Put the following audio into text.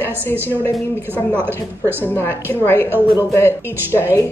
Essays, you know what I mean? Because I'm not the type of person that can write a little bit each day.